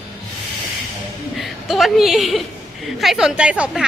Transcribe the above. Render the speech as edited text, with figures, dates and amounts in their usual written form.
ตัวนี้ ใครสนใจสอบถาม